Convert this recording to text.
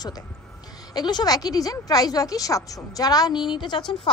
এগুলো সব একই ডিজাইন, প্রাইসও একই 700। যারা নিয়ে নিতে চাচ্ছেন।